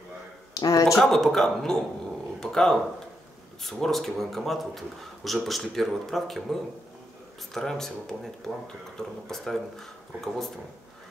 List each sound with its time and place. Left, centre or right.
0.6 s speech: left
0.9 s speech: centre